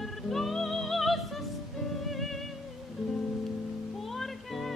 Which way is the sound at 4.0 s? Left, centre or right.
Centre.